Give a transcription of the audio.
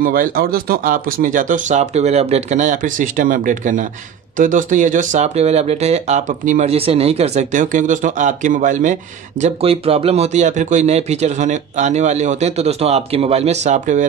Mobile और दोस्तों आप उसमें जाते हो सॉफ्टवेयर अपडेट करना या फिर सिस्टम अपडेट करना। तो दोस्तों ये जो सॉफ्टवेयर अपडेट है आप अपनी मर्जी से नहीं कर सकते हो, क्योंकि दोस्तों आपके मोबाइल में जब कोई प्रॉब्लम होती है या फिर कोई नए फीचर्स आने वाले होते हैं तो दोस्तों आपके मोबाइल में सॉफ्टवेयर।